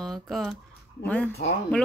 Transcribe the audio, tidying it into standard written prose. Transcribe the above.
Koj muab.